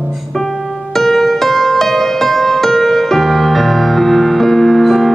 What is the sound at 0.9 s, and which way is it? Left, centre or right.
Music, centre.